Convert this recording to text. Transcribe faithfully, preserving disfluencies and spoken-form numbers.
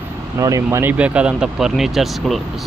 ನೋಡಿ, ಮನೆಗೆ ಬೇಕಾದಂಥ ಫರ್ನಿಚರ್ಸ್ಗಳು.